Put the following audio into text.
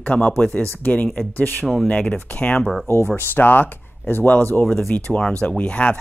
Come up with is getting additional negative camber over stock as well as over the V2 arms that we have.